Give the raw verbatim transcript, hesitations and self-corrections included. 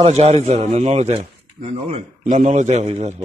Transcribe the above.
到家里走了，能弄了得，能弄了，能弄了得回去。